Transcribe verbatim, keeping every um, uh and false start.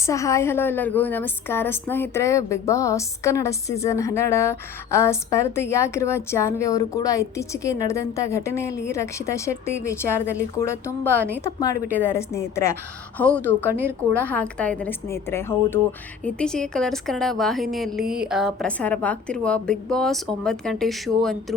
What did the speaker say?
Hi hello ಎಲ್ಲರಿಗೂ ನಮಸ್ಕಾರ ಸ್ನೇಹಿತರೆ. Big boss Kannada season ಹನ್ನೆರಡ ಸ್ಪರ್ಧೆಯಾಗಿರುವ ಜಾನ್ವಿ ಅವರು ಕೂಡ ಇತ್ತೀಚೆಗೆ ನಡೆದಂಥ ಘಟನೆಯಲ್ಲಿ ರಕ್ಷಿತಾ ಶೆಟ್ಟಿ ವಿಚಾರದಲ್ಲಿ ಕೂಡ ತುಂಬಾ ತಪ್ಪು ಮಾಡಿಬಿಟ್ಟಿದ್ದಾರೆ ಸ್ನೇಹಿತರೆ. ಹೌದು, ಕಣ್ಣೀರು ಕೂಡ ಹಾಕ್ತಾ ಇದ್ದಾರೆ ಸ್ನೇಹಿತರೆ. ಹೌದು, ಇತ್ತೀಚೆಗೆ ಕಲರ್ಸ್ ಕನ್ನಡ ವಾಹಿನಿಯಲ್ಲಿ ಪ್ರಸಾರವಾಗ್ತಿರುವ ಬಿಗ್ ಬಾಸ್ ಒಂಬತ್ತು ಗಂಟೆ ಶೋ ಅಂತೂ.